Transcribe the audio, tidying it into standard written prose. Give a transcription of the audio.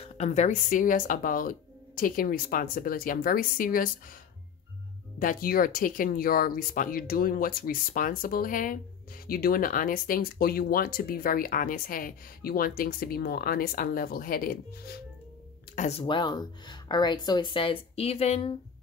I'm very serious about taking responsibility. I'm very serious that you are taking your response. You're doing what's responsible here. You're doing the honest things, or you want to be very honest here. You want things to be more honest and level-headed as well. All right. So it says, even